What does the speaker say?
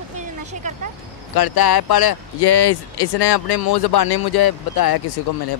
नशे करता है? करता है, पर ये इसने अपने मुंह ज़बानी मुझे बताया किसी को मैंने।